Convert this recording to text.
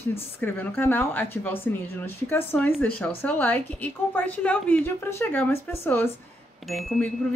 De se inscrever no canal, ativar o sininho de notificações, deixar o seu like e compartilhar o vídeo para chegar mais pessoas. Vem comigo pro